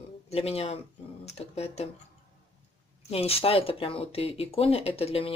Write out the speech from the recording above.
Для меня как бы это, я не считаю это прямо вот иконы, это для меня.